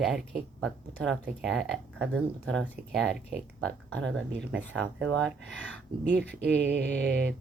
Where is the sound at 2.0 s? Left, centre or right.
Right.